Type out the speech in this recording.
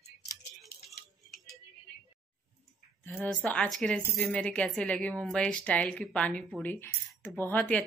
तो दोस्तों आज की रेसिपी मेरी कैसी लगी मुंबई स्टाइल की पानी पूरी, तो बहुत ही।